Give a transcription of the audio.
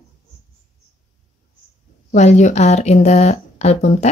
While you are in the album tab,